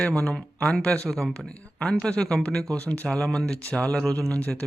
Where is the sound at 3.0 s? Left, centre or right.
Centre.